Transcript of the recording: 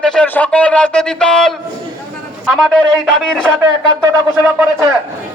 দেশের সকল রাজনৈতিক দল আমাদের এই দাবির সাথে একাত্মতা ঘোষণা করেছে।